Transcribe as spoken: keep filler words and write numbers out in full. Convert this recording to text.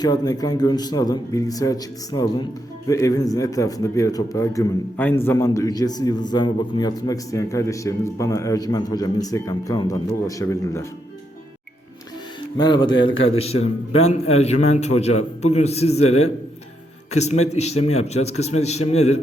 Kağıdın ekran görüntüsünü alın, bilgisayar çıktısını alın ve evinizin etrafında bir yere toprağa gömün. Aynı zamanda ücretsiz yıldızlama bakımı yaptırmak isteyen kardeşlerimiz bana Ercüment Hocam Instagram kanalından da ulaşabilirler. Merhaba değerli kardeşlerim, ben Ercüment Hoca. Bugün sizlere kısmet işlemi yapacağız. Kısmet işlemi nedir?